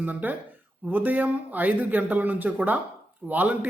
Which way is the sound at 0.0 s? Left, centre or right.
Right.